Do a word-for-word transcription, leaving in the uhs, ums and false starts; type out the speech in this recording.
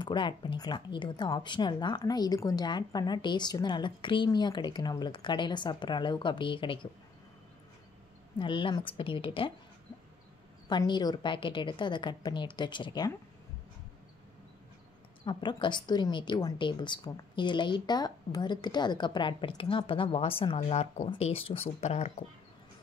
கூட ஆட் பண்ணிக்கலாம். இது வந்து ஆப்ஷனல் தான். ஆனால் இது கொஞ்சம் ஆட் பண்ணால் டேஸ்ட் வந்து நல்லா க்ரீமியாக கிடைக்கும் நம்மளுக்கு. கடையில் சாப்பிட்ற அளவுக்கு அப்படியே கிடைக்கும். நல்லா மிக்ஸ் பண்ணி விட்டுட்டு பன்னீர் ஒரு பேக்கெட் எடுத்து அதை கட் பண்ணி எடுத்து வச்சுருக்கேன். அப்புறம் கஸ்தூரி மேத்தி one table spoon. இது லைட்டாக வறுத்துட்டு அதுக்கப்புறம் ஆட் பண்ணிக்கோங்க. அப்போ தான் வாசம் நல்லாயிருக்கும், டேஸ்ட்டும் சூப்பராக இருக்கும்.